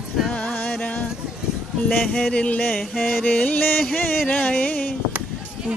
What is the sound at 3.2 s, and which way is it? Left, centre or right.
Music, left.